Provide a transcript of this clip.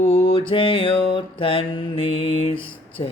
പൂജയോ തന്നിശ്ചയ.